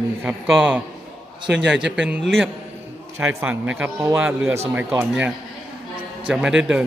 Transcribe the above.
นี่ครับก็ ส่วนใหญ่จะเป็นเลียบ ชายฝั่งนะครับ เพราะว่าเรือสมัยก่อนเนี่ย จะไม่ได้เดิน